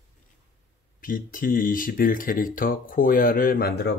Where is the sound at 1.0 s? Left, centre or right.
Left.